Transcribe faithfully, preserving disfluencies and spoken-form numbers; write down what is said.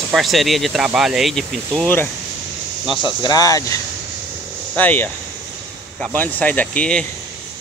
Parceria de trabalho aí, de pintura, nossas grades. Tá aí, ó. Acabando de sair daqui.